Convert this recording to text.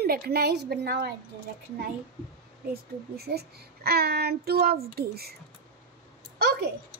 Recognize, but now I recognize these two pieces and two of these. Okay.